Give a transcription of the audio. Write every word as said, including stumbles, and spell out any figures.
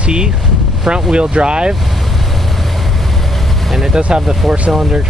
T, front wheel drive, and it does have the four cylinder.